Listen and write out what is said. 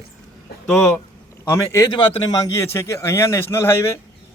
તો અમે એ જ વાતને માંગીએ છીએ કે અહીંયા નેશનલ હાઈવે.